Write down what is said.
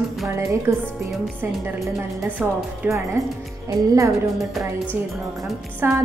വളരെ ക്രിസ്പിയും സെൻറ്ററിൽ നല്ല സോഫ്റ്റുമാണ്. എല്ലാവരും ഒന്ന് ട്രൈ ചെയ്ത് നോക്കണം.